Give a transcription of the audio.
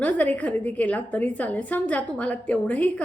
जरी खरेदी केला तरी चालेल. समजा तुम्हाला तेवढंही.